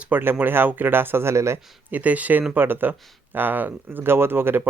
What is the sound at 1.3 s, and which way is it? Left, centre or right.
Speech, right.